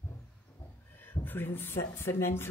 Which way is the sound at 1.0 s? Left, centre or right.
Left.